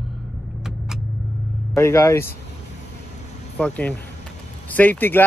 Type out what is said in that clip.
Hey guys, fucking safety glass.